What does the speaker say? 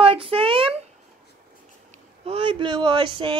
Sam. Hi, Blue Eye Sam.